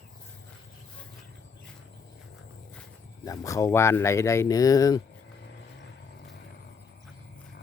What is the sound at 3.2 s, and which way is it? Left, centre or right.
Speech, centre.